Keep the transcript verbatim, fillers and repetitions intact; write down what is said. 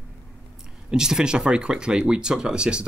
And just to finish off very quickly, we talked about this yesterday.